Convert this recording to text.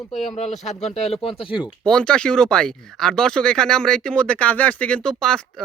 আমরা হলো 7 ঘন্টা হলো 50 ইউরো। 50 ইউরো পাই। আর দর্শক, এখানে আমরা ইতিমধ্যে কাজে আসছি কিন্তু 5